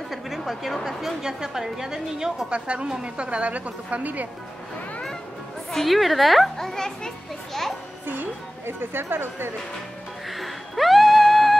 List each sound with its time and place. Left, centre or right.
0.5 s a woman's voice: centre
2.5 s a woman's voice: right
5.7 s a woman's voice: centre
6.5 s a child's voice: centre
8.6 s speech: right
10.3 s a sound: centre